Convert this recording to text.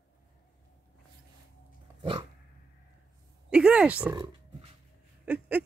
Играешься?